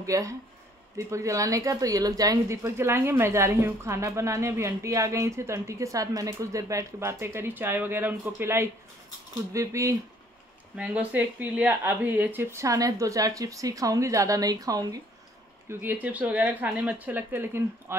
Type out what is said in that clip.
हो गया है दीपक जलाने का, तो ये लोग जाएंगे दीपक जलाएंगे, मैं जा रही हूँ खाना बनाने। अभी आंटी आ गई थी तो आंटी के साथ मैंने कुछ देर बैठ के बातें करी, चाय वगैरह उनको पिलाई, खुद भी P, mango shake P लिया। अभी ये चिप्स छाने, 2-4 चिप्स ही खाऊंगी, ज़्यादा नहीं खाऊंगी क्योंकि ये चिप्स वगैरह खाने में अच्छे लगते हैं, लेकिन।